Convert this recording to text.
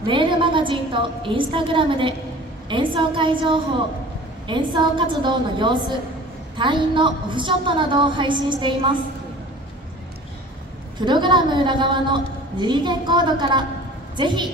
メールマガジンとインスタグラムで演奏会情報、演奏活動の様子、隊員のオフショットなどを配信しています。プログラム裏側の二次元コードからぜひ。